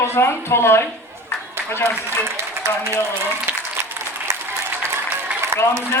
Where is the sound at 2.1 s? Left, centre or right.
Right.